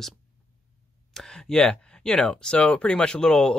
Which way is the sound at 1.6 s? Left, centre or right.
Centre.